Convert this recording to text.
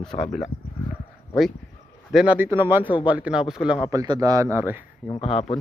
Sa kabila. Okay. Then dito naman, so bali tinapos ko lang apaltadahan are yung kahapon.